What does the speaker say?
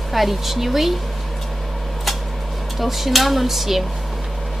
Коричневый. Толщина 0,7.